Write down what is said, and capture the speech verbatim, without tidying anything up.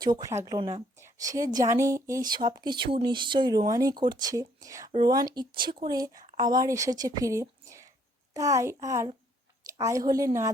চোখ রাখল না। সে জানে এই সব কিছু নিশ্চয়ই রোয়ানই করছে। রোয়ান ইচ্ছে করে আবার এসেছে ফিরে। তাই আর আইহোলে না।